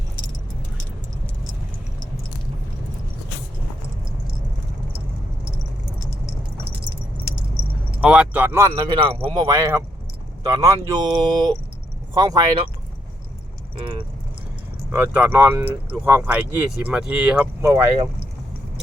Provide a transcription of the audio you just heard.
เพราะว่าจอดนอนนะพี่น้องผมมาไว้ครับ จอดนอนอยู่ คลองไผ่เนาะ เราจอดนอนอยู่คลองไผ่20 นาทีครับเมื่อไหวครับ